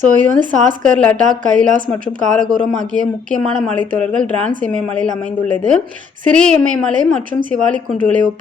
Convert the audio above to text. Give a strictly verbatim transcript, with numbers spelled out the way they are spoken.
So இது வந்து சாஸ்கர், லடாக், கைலாஸ் மற்றும் காரகோரம் ஆகிய முக்கியமான மலைத்தொடர்கள் டிரான்ஸ் இமயமலையில் அமைந்துள்ளது. சிறிய இமயமலை மற்றும் சிவாலிக் குன்றுகளை.